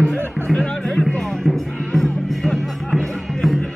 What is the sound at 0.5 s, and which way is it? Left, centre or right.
Music, left.